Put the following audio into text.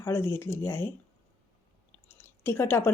हळद घेतलेली आहे. तिखट आपण.